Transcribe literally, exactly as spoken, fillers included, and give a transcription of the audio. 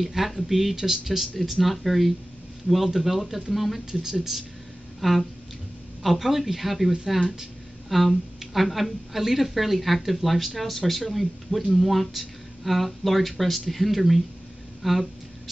At a B, just, just it's not very well developed at the moment. It's, it's. Uh, I'll probably be happy with that. Um, I'm, I'm, I lead a fairly active lifestyle, so I certainly wouldn't want uh, large breasts to hinder me. Uh,